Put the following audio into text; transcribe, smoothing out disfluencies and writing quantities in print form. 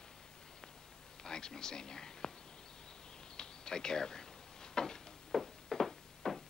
Thanks, Monsignor. Take care of her.